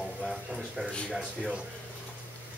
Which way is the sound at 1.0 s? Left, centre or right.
Centre.